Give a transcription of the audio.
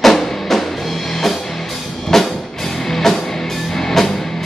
(no speech)